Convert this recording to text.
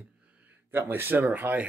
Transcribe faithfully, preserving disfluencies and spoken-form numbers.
Got my center hi-hat.